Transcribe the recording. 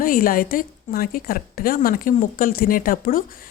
ఇలా అయితే మనకి కరెక్ట్గా మనకి ముక్కలు తినేటప్పుడు.